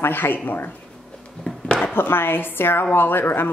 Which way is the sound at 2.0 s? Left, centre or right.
Left.